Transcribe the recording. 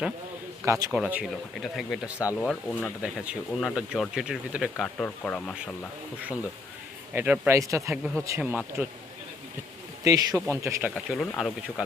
কাজ করা ছিল। এটা থাকবে এটা সালোয়ার। ওড়নাটা দেখাচ্ছি, ওড়নাটা জর্জেটের ভিতরে কাটওয়ার্ক করা, মাশাআল্লাহ খুব সুন্দর। এটার প্রাইসটা থাকবে হচ্ছে মাত্র 2350 টাকা। চলুন আরও কিছু।